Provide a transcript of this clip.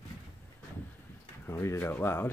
I'll read it out loud.